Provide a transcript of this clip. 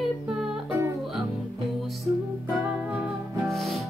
Pa o ang puso ko.